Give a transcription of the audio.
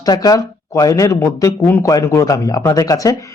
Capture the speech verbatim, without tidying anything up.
টাকার কয়েনের মধ্যে কোন কয়েনগুলো দামি আপনাদের কাছে।